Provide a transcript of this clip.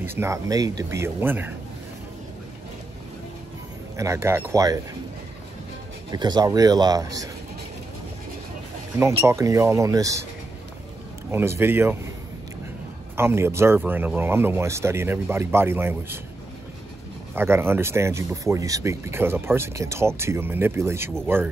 He's not made to be a winner. And I got quiet because I realized, you know, I'm talking to y'all on this video. I'm the observer in the room. I'm the one studying everybody's body language. I got to understand you before you speak, because a person can talk to you and manipulate you with words.